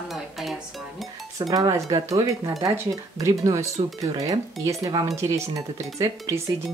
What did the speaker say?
Мной, а я с вами. Собралась готовить на даче грибной суп-пюре. Если вам интересен этот рецепт, присоединяйтесь.